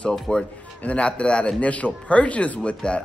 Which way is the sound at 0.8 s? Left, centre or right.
Left.